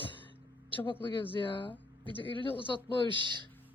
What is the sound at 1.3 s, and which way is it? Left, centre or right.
Speech, centre.